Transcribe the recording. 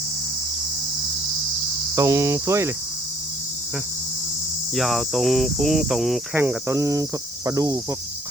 ตรงสวยเลย นะ ยาวตรงพุ่งตรงแข่งกับต้นพวกประดู่พวก